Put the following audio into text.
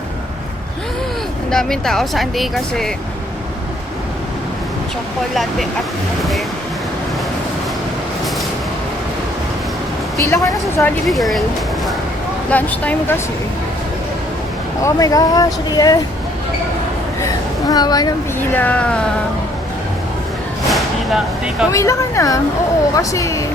Ang daming tao Sunday kasi. Chocolate at kape. Pila ka na sa Jollibee, girl. Lunchtime kasi. Oh my gosh, Ria. Ang haba ng pila. Pila, take out. Pumila ka na. Oo, kasi.